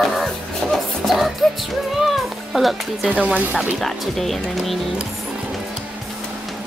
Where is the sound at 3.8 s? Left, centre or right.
Centre.